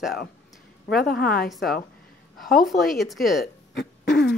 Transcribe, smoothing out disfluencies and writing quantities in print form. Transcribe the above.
So rather high. So hopefully it's good.